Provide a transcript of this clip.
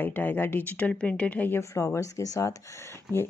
आएगा, digital printed है ये फ्लावर्स के साथ। ये।